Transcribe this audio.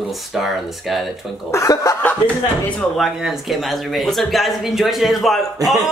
Little star in the sky that twinkles. This is how Jason was walking around his kid masturbating. What's up, guys? If you enjoyed today's vlog, oh!